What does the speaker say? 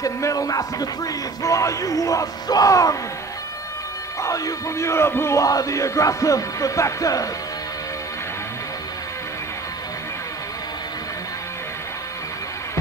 Metal Massacre 3 is for all you who are strong! All you from Europe who are the aggressive perfecters!